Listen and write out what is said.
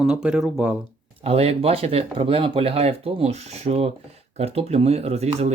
Воно перерубало. Але, як бачите, проблема полягає в тому, що картоплю ми розрізали.